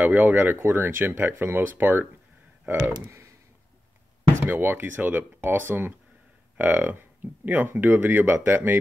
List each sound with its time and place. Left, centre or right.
0.0 s speech: right
4.2 s speech: right